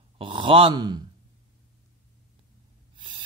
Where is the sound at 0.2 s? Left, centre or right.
Centre.